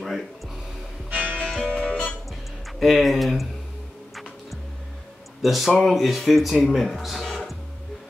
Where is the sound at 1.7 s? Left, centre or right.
Left.